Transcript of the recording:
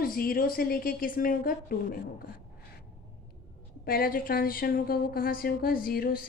0 से लेके किस में होगा, 2 में होगा। पहला जो ट्रांजिशन होगा वो कहाँ से होगा, 0 से।